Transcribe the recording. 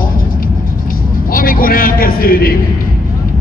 Amikor elkezdődik.